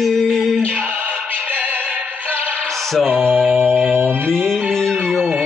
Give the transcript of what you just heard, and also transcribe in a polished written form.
100 000 millions.